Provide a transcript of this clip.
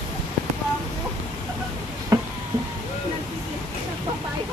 Nagpapay.